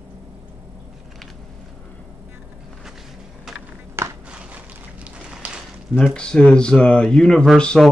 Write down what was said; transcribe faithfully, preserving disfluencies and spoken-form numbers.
Next is uh, Universal.